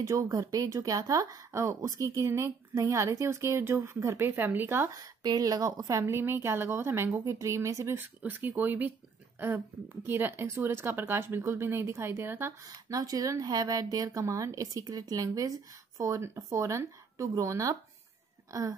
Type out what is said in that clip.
जो घर पे जो क्या था उसकी किरणें नहीं आ रही थी। उसके जो घर पे फैमिली का पेड़ लगा, फैमिली में क्या लगा हुआ था, मैंगो के ट्री में से भी उसकी कोई भी किरण, सूरज का प्रकाश बिल्कुल भी नहीं दिखाई दे रहा था। Now children have at their command a secret language foreign to grown up.